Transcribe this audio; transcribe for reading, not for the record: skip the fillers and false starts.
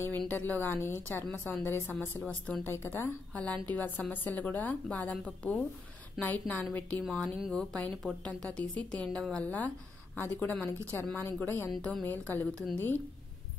వింటర్లో కానీ చర్మ సౌందర్య సమస్యలు వస్తూ ఉంటాయి కదా, అలాంటి సమస్యలు కూడా బాదం పప్పు నైట్ నానబెట్టి మార్నింగ్ పైన పొట్టంతా తీసి తినడం వల్ల అది కూడా మనకి చర్మానికి కూడా ఎంతో మేలు కలుగుతుంది.